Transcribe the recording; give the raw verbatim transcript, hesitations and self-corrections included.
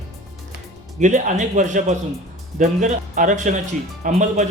गेल्या अनेक वर्षापासून धनगर आरक्षणाची अंमलबजावणी.